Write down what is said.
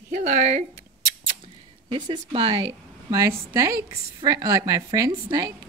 Hello. This is my snake's friend, like my friend's snake.